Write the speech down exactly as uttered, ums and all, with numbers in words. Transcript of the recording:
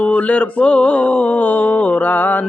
রাসূলের পরাণে।